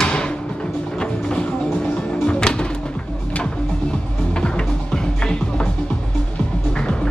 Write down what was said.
(no speech)